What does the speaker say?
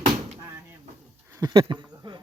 ตาแห้ง